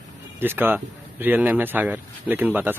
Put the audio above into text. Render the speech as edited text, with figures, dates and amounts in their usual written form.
जिसका real name है सागर, लेकिन बता।